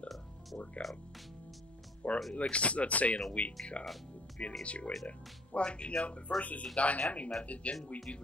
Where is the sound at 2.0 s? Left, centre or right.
Left.